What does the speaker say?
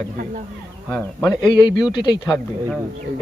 হ্যাঁ, মানে এই বিউটিটাই থাকবে।